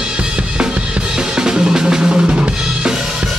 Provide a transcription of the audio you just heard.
(no speech)